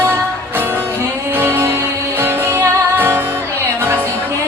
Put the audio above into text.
Hey ya. Makasih.